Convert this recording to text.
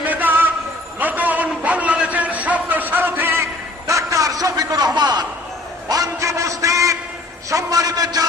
নেতা, নতুন বাংলাদেশের স্বপ্ন সারথি ডাক্তার শফিকুর রহমান। মঞ্চে উপস্থিত সম্মানিত।